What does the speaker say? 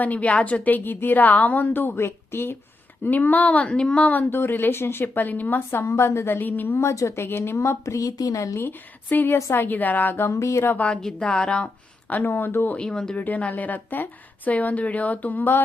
ನೀವು ಯಾರ ಜೊತೆಗಿದ್ದೀರಾ, ಆ ಒಂದು ವ್ಯಕ್ತಿ ನಿಮ್ಮ ಒಂದು ರಿಲೇಶನ್ಶಿಪ್ಪಲ್ಲಿ, ನಿಮ್ಮ ಸಂಬಂಧದಲ್ಲಿ, ನಿಮ್ಮ ಜೊತೆಗೆ, ನಿಮ್ಮ ಪ್ರೀತಿನಲ್ಲಿ ಸೀರಿಯಸ್ ಆಗಿದ್ದಾರಾ, ಗಂಭೀರವಾಗಿದ್ದಾರಾ ಅನ್ನೋದು ಈ ಒಂದು ವಿಡಿಯೋನಲ್ಲಿರುತ್ತೆ. ಸೊ ಈ ಒಂದು ವಿಡಿಯೋ ತುಂಬ